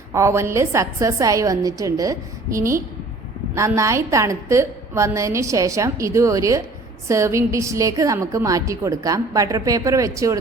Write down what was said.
ഓവനിൽ സക്സസ് ആയി വന്നിട്ടുണ്ട്. ഇനി നന്നായി തണുത്ത് വന്നതിന് ശേഷം ഇത് ഒരു സെർവിങ് ഡിഷിലേക്ക് നമുക്ക് മാറ്റി കൊടുക്കാം. ബട്ടർ പേപ്പർ വെച്ച്.